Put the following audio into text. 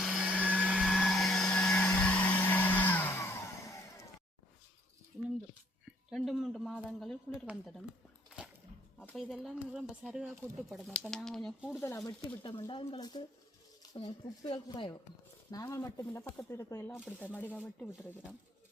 இன்னும் 2-3 மாதங்களில் குளிர் வந்துடும். அப்போ இதெல்லாம் ரொம்ப சருகாக கொட்டுப்படும். அப்போ நாங்கள் கொஞ்சம் கூடுதலாக வெட்டி விட்டோம்னா எங்களுக்கு கொஞ்சம் குப்பைகள் குறையும். நாங்கள் மட்டுமில்லை, பக்கத்தில் இருக்கிற எல்லாம் அப்படி மடிவாக வெட்டி விட்டுருக்கிறோம்.